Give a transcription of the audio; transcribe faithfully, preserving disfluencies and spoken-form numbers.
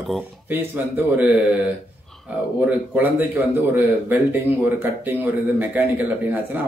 Fees வந்து ஒரு ஒரு குழந்தைக்கு வந்து ஒரு வெல்டிங், ஒரு கட்டிங், ஒரு இது மெக்கானிக்கல் அப்படின்னாச்சுன்னா.